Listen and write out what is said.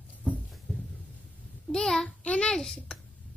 They are analgesic.